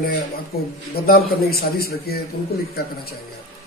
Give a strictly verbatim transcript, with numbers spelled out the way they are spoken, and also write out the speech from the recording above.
आपको बदनाम करने की साजिश रखी है, तो उनको लेकर क्या करना चाहेंगे आप?